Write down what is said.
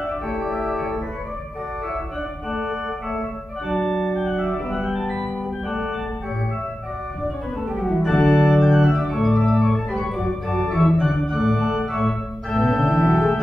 (no speech)